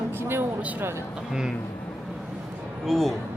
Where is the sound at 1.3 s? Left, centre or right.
Centre.